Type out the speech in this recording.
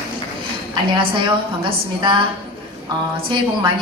안녕하세요. 반갑습니다. 새해 복 많이.